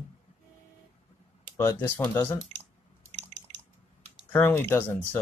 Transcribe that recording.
But this one doesn't. Currently doesn't, so.